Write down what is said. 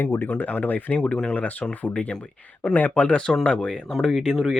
കൂട്ടിക്കൊണ്ട് അവന്റെ വൈഫിനെയും കൂട്ടിക്കൊണ്ട് ഞങ്ങൾ റെസ്റ്റോറൻറ്റിൽ ഫുഡ് കഴിക്കാൻ പോയി. ഒരു നേപ്പാൾ റെസ്റ്റോറൻറ്റാണ് പോയത്. നമ്മുടെ വീട്ടിൽ നിന്ന് ഒരു